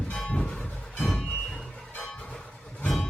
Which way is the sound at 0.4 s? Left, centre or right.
Centre.